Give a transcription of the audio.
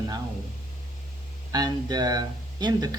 And in the